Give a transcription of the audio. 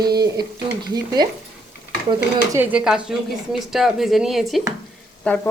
একটু ঘিতে প্রথমে হচ্ছে এই যে কাজু কিশমিশটা ভেজে নিয়েছি, তারপর।